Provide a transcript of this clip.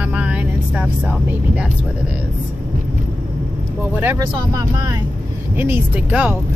Mind and stuff, so maybe that's what it is. Well, whatever's on my mind, it needs to go.